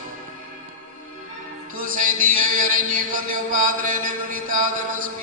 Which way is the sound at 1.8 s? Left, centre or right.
Right.